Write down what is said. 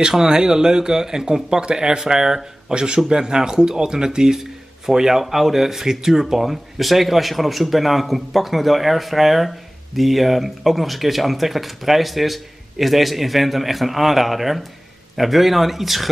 Is gewoon een hele leuke en compacte airfryer als je op zoek bent naar een goed alternatief voor jouw oude frituurpan. Dus zeker als je gewoon op zoek bent naar een compact model airfryer die ook nog eens een keertje aantrekkelijk geprijsd is, is deze Inventum echt een aanrader. Nou, wil je nou een iets